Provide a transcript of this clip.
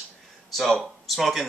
So, smoking.